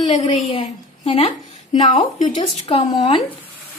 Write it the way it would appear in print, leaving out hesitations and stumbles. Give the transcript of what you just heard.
लग रही है, है ना? Now you just come on.